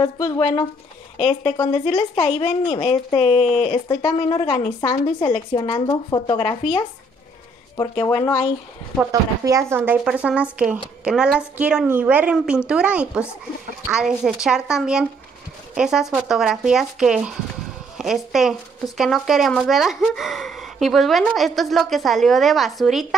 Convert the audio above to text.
Pues bueno, con decirles que ahí ven, estoy también organizando y seleccionando fotografías, porque bueno, hay fotografías donde hay personas que no las quiero ni ver en pintura y pues a desechar también esas fotografías que, pues que no queremos, ¿verdad? Y pues bueno, esto es lo que salió de basurita.